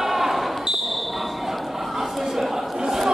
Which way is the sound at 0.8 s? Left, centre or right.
Centre.